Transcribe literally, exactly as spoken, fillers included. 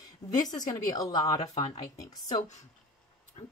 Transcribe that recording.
This is gonna be a lot of fun, I think. So